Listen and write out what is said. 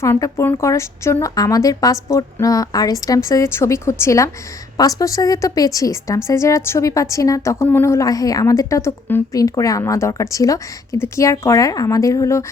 ফর্মটা পূরণ করার জন্য আমাদের পাসপোর্ট আর স্ট্যাম্প সাইজের ছবি খুঁজছিলাম। পাসপোর্ট সাইজের তো পেয়েছি, স্ট্যাম্প সাইজের আর ছবি পাচ্ছি না। তখন মনে হলো হ্যাঁ, আমাদেরটাও তো প্রিন্ট করে আনা দরকার ছিল, কিন্তু কি আর করার, আমাদের হলো।